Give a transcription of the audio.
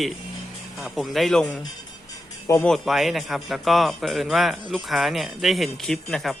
ผมได้ลง โปรโมทไว้นะครับ แล้วก็เผอิญว่าลูกค้าเนี่ยได้เห็นคลิปนะครับ